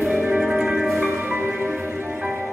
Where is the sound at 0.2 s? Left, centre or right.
Right.